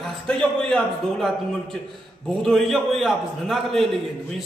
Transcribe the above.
Paxtaga qo'yyapmiz, davlatning mulki, bug'doyga qo'yyapmiz. Nima qilaylik endi? Bu?